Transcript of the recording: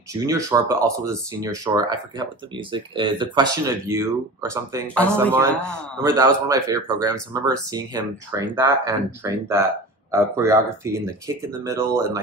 junior short, but also was a senior short. I forget what the music is. The Question of You or something by someone. Yeah. Remember that was one of my favorite programs. I remember seeing him train that and train that choreography and the kick in the middle and like.